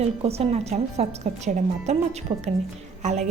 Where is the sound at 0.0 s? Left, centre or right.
Right.